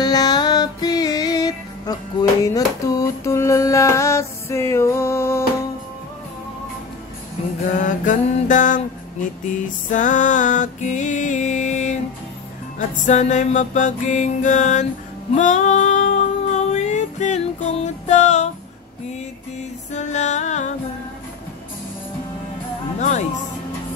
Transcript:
Lapit, ako'y natutulala sa'yo. Ang gagandang ngiti sa akin, at sana'y mapakinggan mo awitin kong ito. Ngiti sa langit. Nice.